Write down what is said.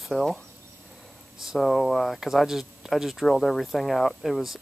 Fill. So, because I just drilled everything out. It was